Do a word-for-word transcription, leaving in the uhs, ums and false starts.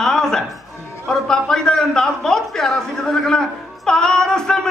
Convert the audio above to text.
انداز ہے، اور پاپا جی دا انداز بہت پیارا سی، جدوں اوہنے کہنا پارس۔